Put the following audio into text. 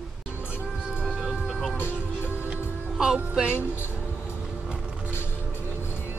The whole lot's shut down. Whole thing.